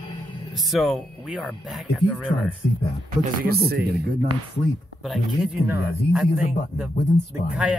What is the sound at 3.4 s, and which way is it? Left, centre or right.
Speech, right.